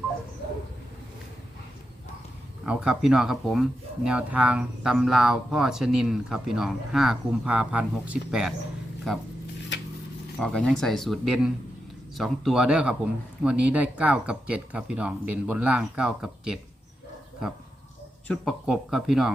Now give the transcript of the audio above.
เอาครับพี่น้องครับผม แนวทางตำลาวพ่อชนินครับพี่น้อง 5 กุมภาพันธ์68 ครับ พอกันยังใส่สูตรเด่น 2 ตัวเด้อครับผมวันนี้ได้ 9 กับ 7 ครับพี่น้องเด่นบนล่าง 9 กับ 7 ครับ ชุดประกบครับพี่น้อง